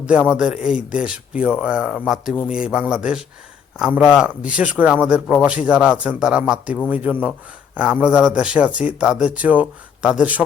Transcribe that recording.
আমাদের এই দেশ প্রিয় মাতৃভূমি এই বাংলাদেশ। আমরা বিশেষ করে আমাদের প্রবাসী যারা আছেন তারা মাতৃভূমির জন্য, আমরা যারা দেশে আছি তাদের চেয়েও তাদের সব।